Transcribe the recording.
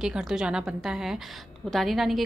के घर तो जाना बनता है। तो दादी नानी के।